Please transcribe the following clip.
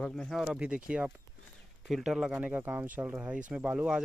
में है। और अभी देखिए आप फिल्टर लगाने का काम चल रहा है, इसमें बालू आ।